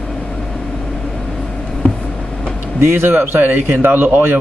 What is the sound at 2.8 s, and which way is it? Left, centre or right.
A man's voice, right.